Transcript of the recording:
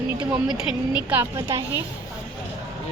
आणि ते मम्मी थंडी कापत आहे.